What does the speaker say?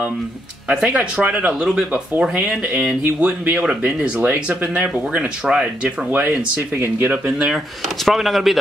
I think I tried it a little bit beforehand, and he wouldn't be able to bend his legs up in there, but we're going to try a different way and see if he can get up in there. It's probably not going to be the